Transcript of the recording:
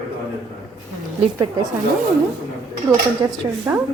Lid పెట్టేశాను నేను. ఇప్పుడు ఓపెన్ చేసి చూద్దాం.